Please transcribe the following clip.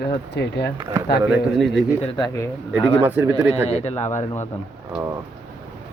হচ্ছে এটা। দাঁড়ান, একটা জিনিস দেখি। ভিতরে থাকে। এটা কি মাছের ভিতরেই থাকে? এটা লাভারের মতন। ও।